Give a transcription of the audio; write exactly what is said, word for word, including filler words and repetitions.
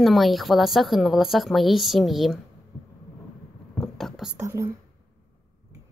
На моих волосах и на волосах моей семьи. Вот так поставлю.